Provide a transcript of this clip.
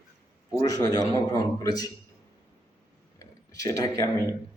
পুরুষ হয়ে জন্মগ্রহণ করেছি, সেটাকে আমি।